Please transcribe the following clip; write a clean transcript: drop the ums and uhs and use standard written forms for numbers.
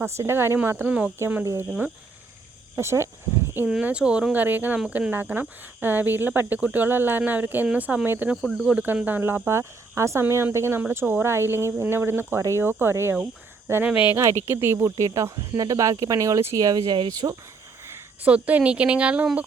ഫസ്റ്റിന്റെ കാര്യം മാത്രം നോക്കിയാൽ മതിയായിരുന്നു. പക്ഷേ ഇന്ന് ചോറും കറിയൊക്കെ നമുക്ക് ഉണ്ടാക്കണം. വീട്ടിൽ പട്ടിക്കുട്ടികളുള്ള കാരണം അവർക്ക് എന്നും സമയത്തിന് ഫുഡ് കൊടുക്കേണ്ടതാണല്ലോ. അപ്പോൾ ആ സമയമാകുമ്പോഴത്തേക്കും നമ്മുടെ ചോറായില്ലെങ്കിൽ പിന്നെ ഇവിടുന്ന് കുറയോ കുറയാവും. അതന്നെ വേഗം അരിക്ക് തീ പൂട്ടിട്ടോ. എന്നിട്ട് ബാക്കി പണികൾ ചെയ്യാൻ വിചാരിച്ചു. സ്വത്ത് എണീക്കണേക്കാളും മുമ്പ്.